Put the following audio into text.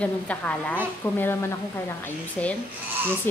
Ganun kakalat. Kung meron man akong kailangang ayusin, yung